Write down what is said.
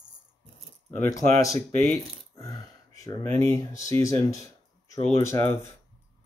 Another classic bait. I'm sure many seasoned trollers have.